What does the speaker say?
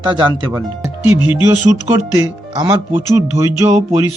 তা জানতে পারলে। একটি ভিডিও শ্যুট করতে আমার প্রচুর ধৈর্য ও পরিশ্রম।